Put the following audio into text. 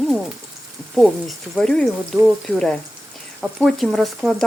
Ну, повністю варю його до пюре. А потім розкладаю.